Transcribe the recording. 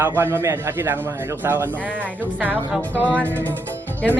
เอาก่อนมาแม่เอาทีหลังมาให้ลูกสาวกันมา ได้ลูกสาวเขาก่อน เดี๋ยว